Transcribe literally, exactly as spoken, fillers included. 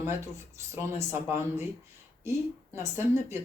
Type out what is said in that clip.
W stronę Sabandy i następne piętnaście.